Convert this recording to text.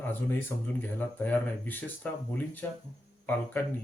अजूनही समजून घ्यायला तयार नाही. विशेषतः मुलींच्या पालकांनी.